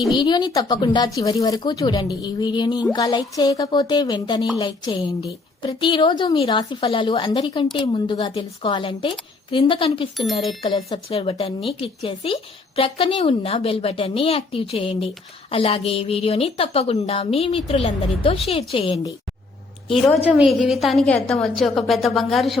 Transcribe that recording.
ఈ వీడియోని తప్పకుండా చివరి వరకు చూడండి. ఈ వీడియోని ఇంకా లైక్ చేయకపోతే వెంటనే లైక్ చేయండి. ప్రతిరోజు మీ రాశి ఫలాలు అందరికంటే ముందుగా తెలుసుకోవాలంటే క్రింద కనిపిస్తున్న red colour subscribe button ని క్లిక్ చేసి ప్రక్కనే ఉన్న బెల్ బటన్ ని యాక్టివ్ చేయండి. అలాగే ఈ వీడియోని తప్పకుండా మీ మిత్రులందరితో షేర్ చేయండి. ఈరోజు మీ జీవితానికి అర్థం వచ్చే ఒక పెద్ద బంగారు.